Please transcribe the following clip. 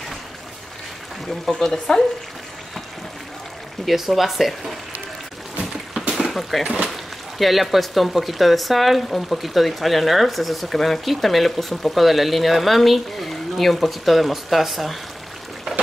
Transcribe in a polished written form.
Y un poco de sal. Y eso va a ser. Ok. Ya le he puesto un poquito de sal, un poquito de Italian herbs, es eso que ven aquí. También le puse un poco de la línea de mami y un poquito de mostaza.